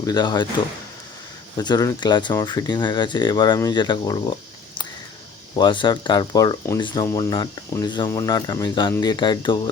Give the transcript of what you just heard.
সুবিধা হয়তো। তো চলুন, ক্লাচ আমার ফিটিং হয়ে গেছে। এবার আমি যেটা করব, ওয়াশার, তারপর 19 নম্বর নাট, 19 নম্বর নাট আমি গান দিয়ে টাইট দেবো।